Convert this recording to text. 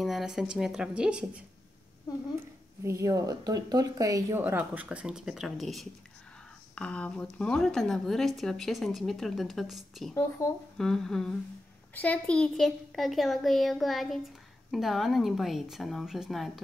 Наверное, сантиметров 10. Угу. Только ее ракушка сантиметров 10. А вот может она вырасти вообще сантиметров до 20. Ого. Угу. Смотрите, как я могу ее гладить. Да, она не боится, она уже знает.